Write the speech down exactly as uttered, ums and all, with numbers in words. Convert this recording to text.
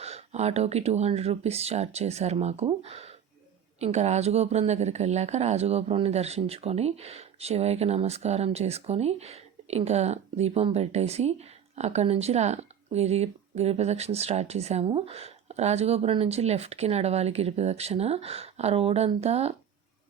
ఆటోకి two hundred rupees charge చేశారు మాకు. ఇంకా రాజగోపురం దగ్గరికి వెళ్ళాక రాజగోపురాన్ని దర్శించుకొని, శివయ్యకి నమస్కారం చేసుకొని, ఇంకా దీపం పెట్టేసి అక్కడ నుంచి రా గిరి గిరి ప్రదక్షిణ స్టార్ట్ చేసాము. రాజగోపురం నుంచి లెఫ్ట్కి నడవాలి గిరి ప్రదక్షిణ. ఆ రోడ్ అంతా.